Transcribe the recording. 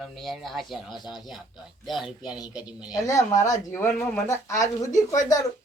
આ ચાર હસ ક્યાં આપતો હોય? 10 રૂપિયા નહીં કદી મળે. એટલે મારા જીવનમાં મને આજ સુધી કોઈ દાડો.